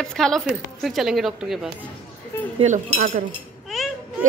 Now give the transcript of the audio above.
खा लो, फिर चलेंगे डॉक्टर के पास। ये लो, आ करो।